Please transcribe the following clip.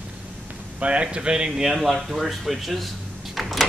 By activating the unlock door switches.